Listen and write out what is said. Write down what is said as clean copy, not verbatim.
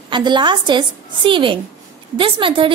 And the last is sieving. This method